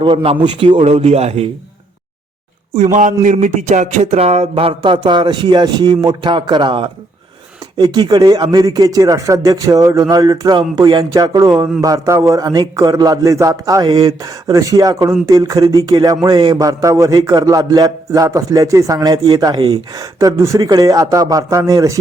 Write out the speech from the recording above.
नामुष्की ओढवली आहे. विमान निर्मितीच्या क्षेत्रात भारताचा रशियाशी मोठा करार. एकीकडे अमेरिकेचे राष्ट्राध्यक्ष डोनाल्ड ट्रम्प यांच्याकडून भारतावर अनेक कर लादले जात आहेत. रशियाकडून तेल खरेदी केल्यामुळे भारतावर हे कर लादल्या जात असल्याचे सांगण्यात येत आहे. तर दुसरीकडे आता भारताने रशिया.